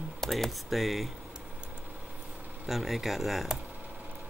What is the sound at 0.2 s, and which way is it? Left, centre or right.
Speech, centre.